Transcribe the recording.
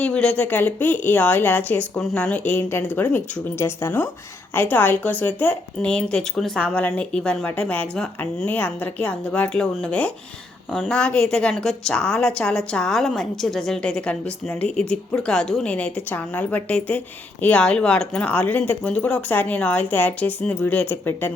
ఈ వీడియోతో కలిపి ఈ ఆయిల్ ఎలా చేసుకుంటున్నాను ఏంటి అనేది కూడా మీకు చూపించేస్తాను. అయితే ఆయిల్ కోసం అయితే నేను తెచ్చుకున్న సామాన్లన్నీ ఇవన్నమాట. మ్యాక్సిమం అన్నీ అందరికీ అందుబాటులో ఉన్నవే. నాకైతే కనుక చాలా చాలా చాలా మంచి రిజల్ట్ అయితే కనిపిస్తుందండి. ఇది ఇప్పుడు కాదు, నేనైతే ఛానల్ బట్టి అయితే ఈ ఆయిల్ వాడుతున్నాను. ఆల్రెడీ ఇంతకు ముందు కూడా ఒకసారి నేను ఆయిల్ తయారు చేసిన వీడియో అయితే పెట్టాను.